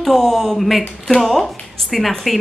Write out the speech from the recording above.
Το μετρό στην Αθήνα.